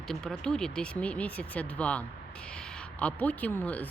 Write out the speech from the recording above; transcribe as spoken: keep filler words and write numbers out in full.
Температурі десь мі- місяця два. А потім.